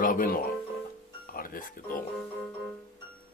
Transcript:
べるのはあれですけど。